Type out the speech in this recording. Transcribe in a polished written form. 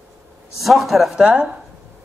Sağ tərəfdən.